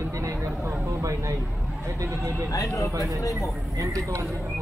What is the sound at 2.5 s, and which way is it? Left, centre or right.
Speech, left.